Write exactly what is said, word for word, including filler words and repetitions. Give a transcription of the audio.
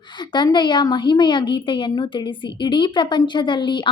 ತಂದೆಯ ಮಹಿಮೆಯ ಗೀತೆಯನ್ನು ತಿಳಿಸಿ. ಇಡೀ ಪ್ರಪಂಚದಲ್ಲಿ.